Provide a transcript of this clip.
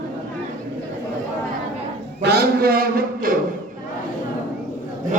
बालविवाह मुक्त.